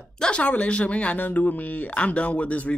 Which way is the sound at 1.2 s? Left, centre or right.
Left.